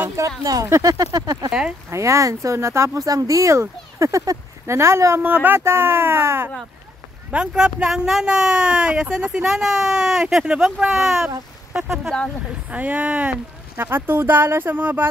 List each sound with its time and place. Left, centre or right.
0.4 s speech: right
1.9 s speech: right
7.2 s speech: centre
12.1 s speech: centre
12.6 s speech: centre
13.7 s speech: right